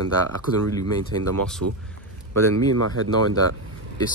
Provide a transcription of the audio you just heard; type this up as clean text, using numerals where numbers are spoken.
And that I couldn't really maintain the muscle. But then me in my head knowing that it's